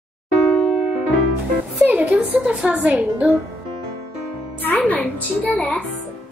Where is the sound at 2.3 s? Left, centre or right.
Right.